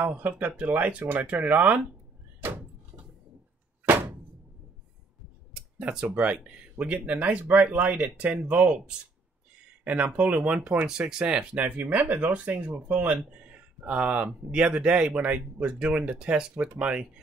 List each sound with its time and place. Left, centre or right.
0.0 s speech: right
3.8 s a sound: right
5.8 s speech: right
9.8 s speech: right